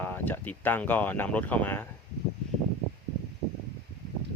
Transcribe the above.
จะติดตั้งก็นำรถเข้ามา